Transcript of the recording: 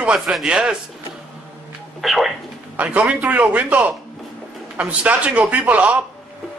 My friend, yes. This way. I'm coming through your window. I'm snatching your people up.